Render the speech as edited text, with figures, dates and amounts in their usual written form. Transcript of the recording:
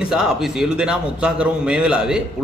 නිසා අපි සියලු දෙනාම උත්සාහ කරමු මේ වෙලාවේ.